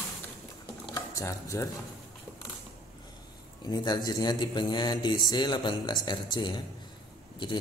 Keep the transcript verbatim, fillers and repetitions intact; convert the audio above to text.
Charger. Ini chargernya tipenya D C delapan belas R C ya. Jadi